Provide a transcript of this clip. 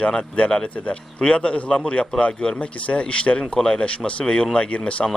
delalet eder. Rüyada ıhlamur yaprağı görmek ise işlerin kolaylaşması ve yoluna girmesi anlamına.